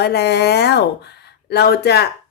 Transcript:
แล้ว เราจะ